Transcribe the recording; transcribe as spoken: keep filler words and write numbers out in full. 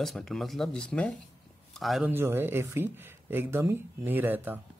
Metal मतलब जिसमें iron जो है एफ ई एकदम ही नहीं रहता।